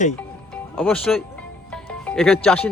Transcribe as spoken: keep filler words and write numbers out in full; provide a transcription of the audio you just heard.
অবশ্যই এখানে চাষি।